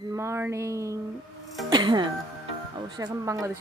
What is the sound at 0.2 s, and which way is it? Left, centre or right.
Speech, centre.